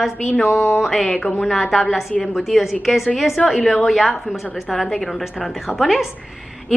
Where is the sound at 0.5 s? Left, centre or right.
Left.